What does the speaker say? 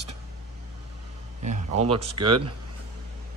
Yeah, it all looks good.